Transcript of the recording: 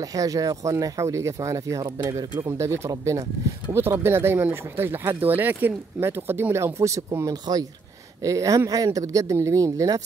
حاجة يا اخواننا يحاول يقف معانا فيها، ربنا يبارك لكم. ده بيت ربنا، وبيت ربنا دايما مش محتاج لحد، ولكن ما تقدموا لأنفسكم من خير. اهم حاجة انت بتقدم لمين؟ لنفسك.